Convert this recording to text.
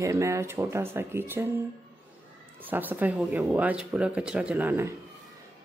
है मेरा छोटा सा किचन, साफ सफाई हो गया, वो आज पूरा कचरा जलाना है।